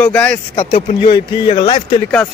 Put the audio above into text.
So guys, katæ pynyoo ya phi ya ka live telecast.